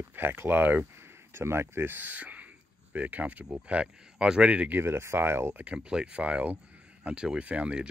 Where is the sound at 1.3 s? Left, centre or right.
Right.